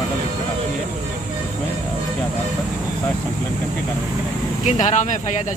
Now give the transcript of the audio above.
Report आती है उसमें उसके आधार पर साक्ष्य संकलन करके कार्रवाई कराई। किन धाराओं में FIR?